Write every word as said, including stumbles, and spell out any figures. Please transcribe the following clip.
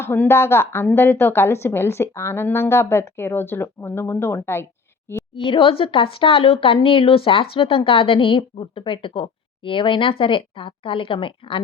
హుందాగా అందరితో కలిసిమెలిసి ఆనందంగా బ్రతికే రోజులు ముందు ముందు ఉంటాయి. ఈరోజు కష్టాలు, కన్నీళ్ళు శాశ్వతం కాదని గుర్తుపెట్టుకో. ఏవైనా సరే తాత్కాలికమే.